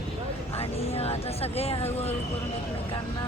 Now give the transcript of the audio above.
आणि आता सगळे हळूहळू करून एकमेकांना.